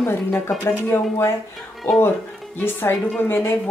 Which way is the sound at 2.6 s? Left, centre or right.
Left.